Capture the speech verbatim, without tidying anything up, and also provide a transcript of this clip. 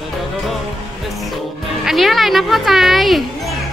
อันนี้อะไรนะพ่อใจ